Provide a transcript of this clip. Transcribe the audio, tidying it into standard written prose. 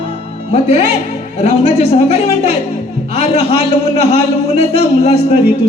मग ते रावणाचे सहकारी म्हणतायत, आर हलवून हलवून दमलास तरी तू.